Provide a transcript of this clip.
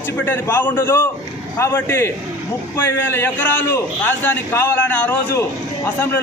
పెట్టేది బాగుండదు. కాబట్టి 30,000 ఎకరాలు రాజధాని కావాలని ఆ రోజు అసెంబ్లీ.